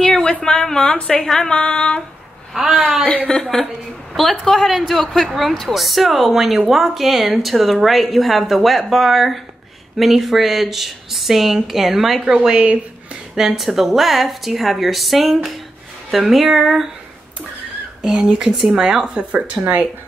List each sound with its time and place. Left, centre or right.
0.0 s a sound: centre
0.9 s female singing: left
1.2 s a sound: centre
1.6 s female singing: centre
2.5 s speech: centre
3.3 s a sound: centre
4.1 s a woman's voice: centre
12.4 s speech: right
13.4 s a woman's voice: centre
18.0 s speech: centre; by 19.8 s right